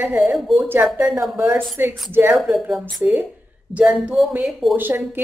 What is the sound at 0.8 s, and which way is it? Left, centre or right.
Speech, right.